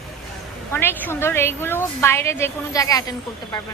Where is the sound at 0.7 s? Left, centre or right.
Centre.